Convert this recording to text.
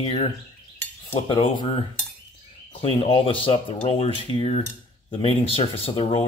Here, flip it over, clean all this up, the rollers here, the mating surface of the roller.